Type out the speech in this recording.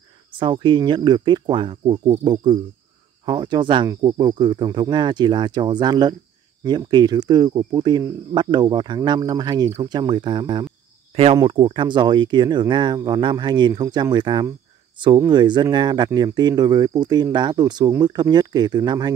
sau khi nhận được kết quả của cuộc bầu cử. Họ cho rằng cuộc bầu cử Tổng thống Nga chỉ là trò gian lận. Nhiệm kỳ thứ tư của Putin bắt đầu vào tháng 5 năm 2018. Theo một cuộc thăm dò ý kiến ở Nga vào năm 2018, số người dân Nga đặt niềm tin đối với Putin đã tụt xuống mức thấp nhất kể từ năm.